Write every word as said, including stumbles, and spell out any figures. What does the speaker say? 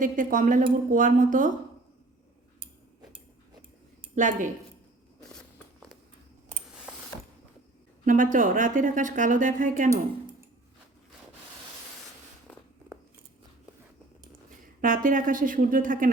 দেখতে কমলালেবুর কোয়ার মতো লাগে। নাম্বার চ, রাতের আকাশ কালো দেখায় কেন? রাতের আকাশে সূর্য থাকে না।